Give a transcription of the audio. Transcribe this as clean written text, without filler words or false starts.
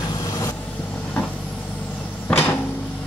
(no speech)